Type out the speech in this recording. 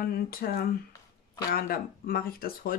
Und ja, und da mache ich das heute.